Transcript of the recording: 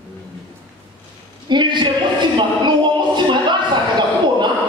Nije mutsima, ni uwo mutsima bashakaga kubona.